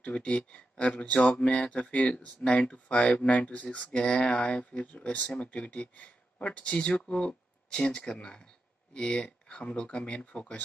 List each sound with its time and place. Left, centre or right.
0.0 s speech: left
4.0 s speech: centre
4.3 s speech: left